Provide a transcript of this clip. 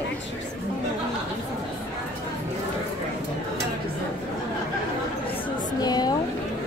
This is new.